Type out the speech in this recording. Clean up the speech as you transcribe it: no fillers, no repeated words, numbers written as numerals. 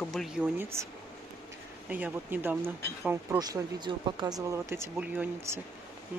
Бульонниц. Я вот недавно, по-моему, в прошлом видео показывала вот эти бульонницы.